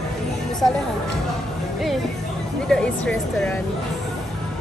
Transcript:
Saleha. Middle East restaurant.